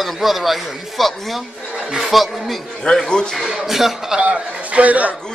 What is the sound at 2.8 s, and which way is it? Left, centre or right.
Speech, centre.